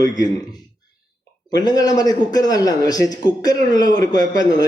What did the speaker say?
ഉപയോഗിക്കുന്നു. പെണ്ണുങ്ങളെല്ലാം പറയും കുക്കർ നല്ലതാണ്. പക്ഷേ കുക്കറിലുള്ള ഒരു കുഴപ്പം എന്നത്.